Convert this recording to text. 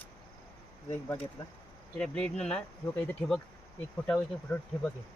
एक बघितला. त्या ब्लेडनं ना, हो काही इथं ठिबक, एक फुटावर एक फुटावर ठिबक आहे.